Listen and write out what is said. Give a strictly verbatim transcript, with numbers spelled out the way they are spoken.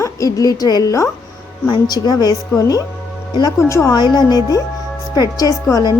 ఇడ్లీ ట్రేల్లో మంచిగా వేసుకొని ఇలా కొంచెం ఆయిల్ అనేది స్ప్రెడ్ చేసుకోవాలండి.